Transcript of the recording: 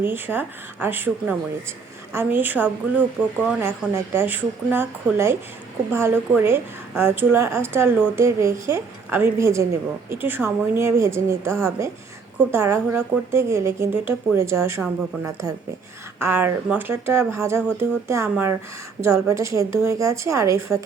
সরিষা আর শুকনো মরিচ। আমি এই সবগুলো উপকরণ এখন একটা শুকনা খোলায় খুব ভালো করে চুলার আঁচটা লোতে রেখে আমি ভেজে নেব। একটু সময় নিয়ে ভেজে নিতে হবে, খুব তাড়াহুড়া করতে গেলে কিন্তু এটা পুড়ে যাওয়ার সম্ভাবনা থাকবে। আর মশলাটা ভাজা হতে হতে আমার জলপাইটা সেদ্ধ হয়ে গেছে। আর এই ফাঁকে